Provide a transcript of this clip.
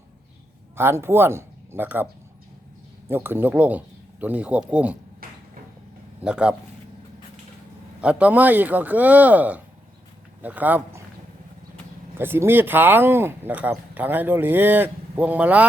ผ่านพ่วนนะครับ ยกขึ้นยกลง ตัวนี้ควบคุมนะครับ ต่อมาอีกก็คือนะครับ ก็สิมีถังนะครับถังไฮดรอลิกพวงมาลั